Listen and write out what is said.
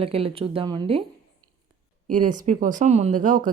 వెళ్ళి చూద్దామండి. ఈ రెసిపీ కోసం ముందుగా ఒక